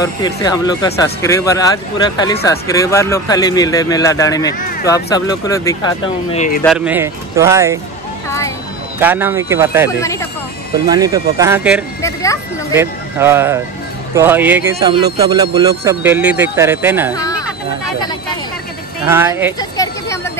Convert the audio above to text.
और फिर से हम लोग का सब्सक्राइबर आज पूरा खाली सब्सक्राइबर लोग खाली मिल रहे मेला डाणी में। तो आप सब लोग को दिखाता हूँ मैं इधर में है। तो हाय, हाय, क्या नाम है के बता दे? फुलमानी टोप्पो। कहाँ के? हाँ, तो ये कि हम लोग का बोला ब्लॉग सब दिल्ली देखता रहते हैं ना। हाँ, करके भी हम लोग।